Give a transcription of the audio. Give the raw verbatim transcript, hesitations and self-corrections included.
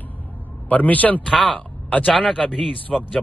Permission था, अचानक अभी इस वक्त जब।